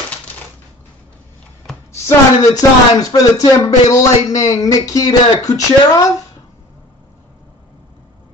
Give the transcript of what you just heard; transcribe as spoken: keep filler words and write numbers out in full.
Sign of the times for the Tampa Bay Lightning, Nikita Kucherov.